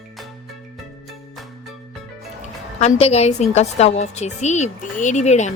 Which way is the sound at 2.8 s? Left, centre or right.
Left.